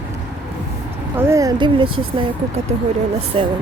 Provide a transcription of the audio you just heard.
Але дивлячись, на яку категорію населення.